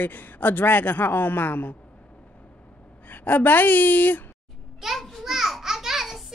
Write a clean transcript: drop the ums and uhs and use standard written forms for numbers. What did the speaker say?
of dragging her own mama. Bye. Guess what? I got a